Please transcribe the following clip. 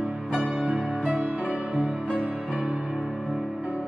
(no speech)